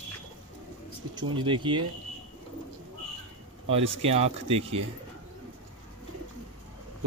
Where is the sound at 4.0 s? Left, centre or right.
Centre.